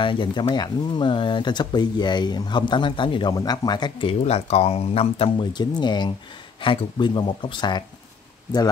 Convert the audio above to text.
Dành cho máy ảnh trên Shopee về hôm 8 tháng 8 vừa rồi mình áp mã các kiểu là còn 519.000, hai cục pin và một ốc sạc. Đây là.